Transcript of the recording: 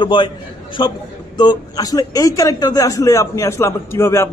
বয় সব। তো আসলে এই ক্যারেক্টারতে আসলে আপনি আসলে আপনার কিভাবে?